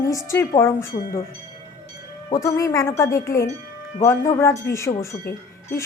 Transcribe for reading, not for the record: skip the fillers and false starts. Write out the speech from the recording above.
নিশ্চয়ই পরম সুন্দর। প্রথমেই মেনকা দেখলেন গন্ধর্বরাজ বিশ্ববসুকে।